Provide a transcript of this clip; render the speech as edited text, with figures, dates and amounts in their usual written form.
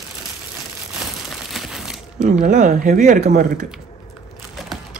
நல்லா ஹெவியாக இருக்க மாதிரி இருக்குது.